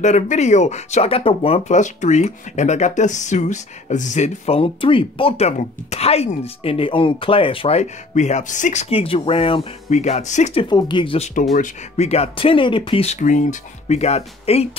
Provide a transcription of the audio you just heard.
Another video. So I got the OnePlus 3 and I got the Asus Zenfone 3. Both of them titans in their own class, right? We have 6 gigs of RAM, we got 64 gigs of storage, we got 1080p screens, we got 8